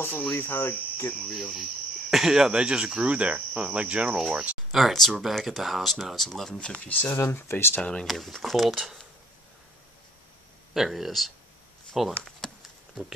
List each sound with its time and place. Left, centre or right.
0.4 s cricket: left
1.5 s speech: centre
2.6 s cricket: centre
4.7 s speech: centre
6.6 s speech: left
6.9 s speech: left
7.2 s speech: left
7.8 s speech: centre
8.1 s speech: centre
10.7 s speech: centre